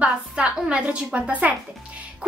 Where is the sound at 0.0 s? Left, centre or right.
Centre.